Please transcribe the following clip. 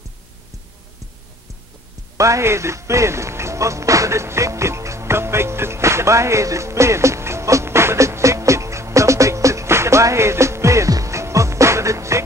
My head is spinning, fuck the chicken, the face is kicking. My head is spinning, fuck the chicken, the face is kicking. My head is spinning, fuck the chicken.